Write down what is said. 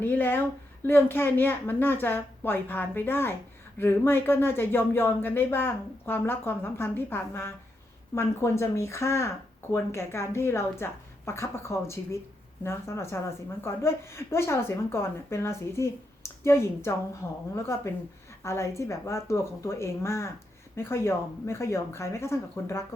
นี้แล้ว เรื่องแค่นี้มันน่าจะปล่อยผ่านไปได้ หรือไม่ก็น่าจะยอมยอมกันได้บ้าง ความรักความสัมพันธ์ที่ผ่านมา มันควรจะมีค่าควรแก่การที่เราจะประคับประคองชีวิตนะสำหรับชาวราศีมังกรด้วยชาวราศีมังกรเนี่ยเป็นราศีที่เย่อหยิ่งจองหอง แล้วก็เป็นอะไรที่แบบว่าตัวของตัวเองมาก ไม่ค่อยยอมใครแม้กระทั่งกับคนรักก็